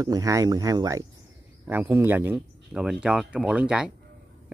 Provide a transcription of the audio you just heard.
12, 12, 17 đang phun vào những, rồi mình cho cái bộ lớn trái.